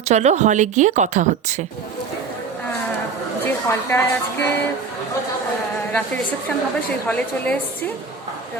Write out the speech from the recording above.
চলো হলে গিয়ে কথা হচ্ছে। যে হলটায় আজকে রাতে রিসেপশন হবে সেই হলে চলে এসেছি। তো।